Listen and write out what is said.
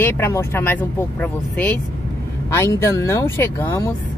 Para mostrar mais um pouco para vocês. Ainda não chegamos.